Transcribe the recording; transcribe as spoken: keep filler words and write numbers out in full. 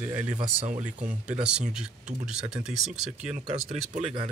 A elevação ali com um pedacinho de tubo de setenta e cinco, esse aqui é no caso três polegadas.